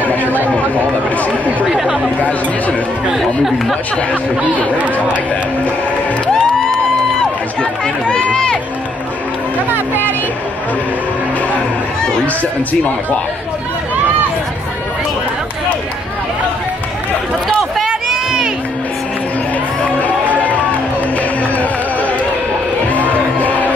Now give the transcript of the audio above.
I'm not sure if I'm going to call that, but it seems to be pretty effective. The guys using it are moving much faster through the rings. I like that. Guys getting innovative. Come on, Fatty. 3:17 on the clock. Let's go, Fatty!